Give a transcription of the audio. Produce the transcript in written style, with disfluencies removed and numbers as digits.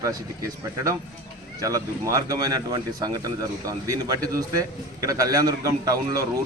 Atrocity case పెట్టడం చాలా దుర్మార్గమైనటువంటి సంఘటన జరుగుతుంది. దీన్ని బట్టి చూస్తే ఇక్కడ కళ్యాణదుర్గం టౌన్లో